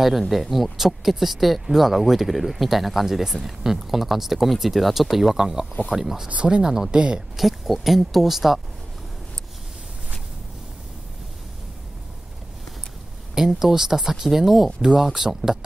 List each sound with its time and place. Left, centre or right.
0.3 s speech: centre
6.3 s speech: right
6.6 s speech: centre
6.9 s speech: right
7.3 s speech: centre
13.3 s speech: centre